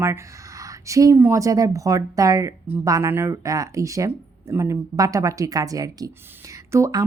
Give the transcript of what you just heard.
সেই মজাদার ভর্তার বানানোর ইসে মানে বাটাবাটির কাজে আর কি। তো।